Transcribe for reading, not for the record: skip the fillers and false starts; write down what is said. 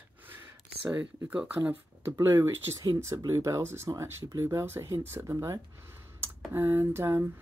So you've got kind of the blue, which just hints at bluebells. It's not actually bluebells, it hints at them though. And